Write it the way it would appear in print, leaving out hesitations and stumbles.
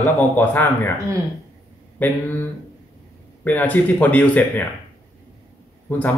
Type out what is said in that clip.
รับเหมาก่อสร้างเนี่ย เป็นอาชีพที่พอดีลเสร็จเนี่ย คุณสาม